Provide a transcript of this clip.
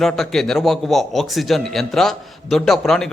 ಉಸಿರಾಟಕ್ಕೆ ನೆರವಾಗುವ ಆಕ್ಸಿಜನ್ ಯಂತ್ರ, ದೊಡ್ಡ ಪ್ರಾಣಿಗಳ.